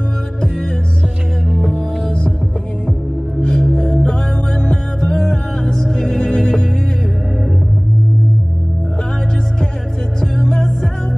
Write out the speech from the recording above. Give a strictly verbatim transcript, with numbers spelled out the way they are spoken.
Were kissing wasn't me, and I would never ask you. I just kept it to myself.